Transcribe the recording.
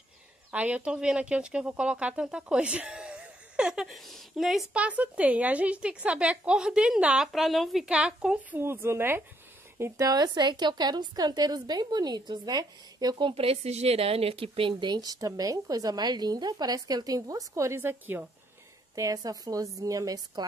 Aí eu tô vendo aqui onde que eu vou colocar tanta coisa. Nem espaço tem. A gente tem que saber coordenar pra não ficar confuso, né? Então, eu sei que eu quero uns canteiros bem bonitos, né? Eu comprei esse gerânio aqui pendente também, coisa mais linda. Parece que ele tem duas cores aqui, ó. Tem essa florzinha mesclada.